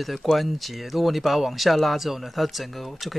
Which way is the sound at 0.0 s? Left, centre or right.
Centre.